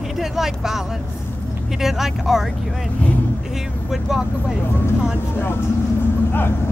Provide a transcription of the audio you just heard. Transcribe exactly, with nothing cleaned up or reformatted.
He didn't like violence. He didn't like arguing. He, he would walk away from conflict.